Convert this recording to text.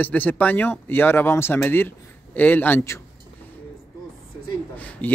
De ese paño y ahora vamos a medir el ancho. Es 260. Y